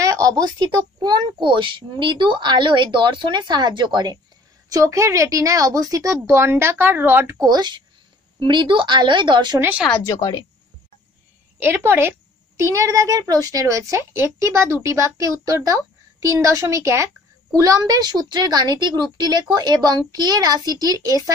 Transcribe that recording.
অবস্থিত কোন কোষ মৃদু আলোয় দর্শনে সাহায্য করে? চোখের রেটিনায় অবস্থিত দণ্ডাকার রড কোষ মৃদু আলোয় দর্শনে সাহায্য করে। এরপরে তিনের দাগের প্রশ্নে রয়েছে একটি বা দুটি বাক্যে উত্তর দাও। 3.1 কুলম্বের সূত্রের গাণিতিক রূপটি লেখো এবং কে রাশিটির এসআই।